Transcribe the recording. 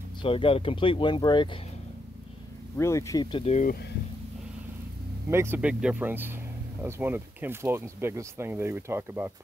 So I got a complete windbreak, really cheap to do, makes a big difference. That's one of Kim Floten's biggest thing that he would talk about.